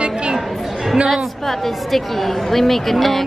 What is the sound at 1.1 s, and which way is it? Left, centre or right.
A woman's voice, centre.